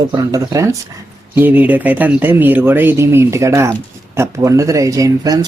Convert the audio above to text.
Super ఉంటుంది friends. ఈ వీడియోకి అయితే అంతే. మీరు కూడా ఇది మీ ఇంటికాడ తప్పకుండా ట్రై చేయండి ఫ్రెండ్స్.